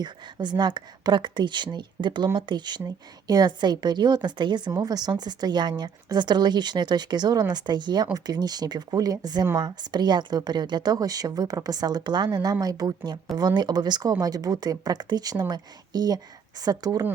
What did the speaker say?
В знак практичний, дипломатичний. І на цей період настає зимове сонцестояння. З астрологічної точки зору настає у північній півкулі зима, сприятливий період для того, щоб ви прописали плани на майбутнє. Вони обов'язково мають бути практичними, і Сатурн.